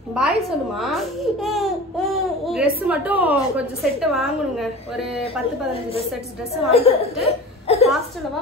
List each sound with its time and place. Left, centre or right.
0.1 s speech: centre
6.5 s a woman's voice: centre